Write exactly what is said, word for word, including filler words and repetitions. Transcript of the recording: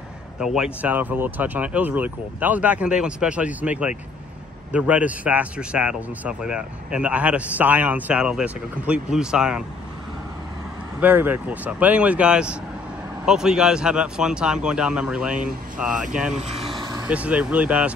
The white saddle for a little touch on it. It was really cool. That was back in the day when Specialized used to make like the red is faster saddles and stuff like that. And I had a Scion saddle of this, like a complete blue Scion. Very, very cool stuff. But anyways, guys, hopefully you guys had that fun time going down memory lane. Uh, again, this is a really badass